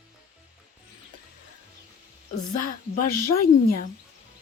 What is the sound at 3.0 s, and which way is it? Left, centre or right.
Speech, left.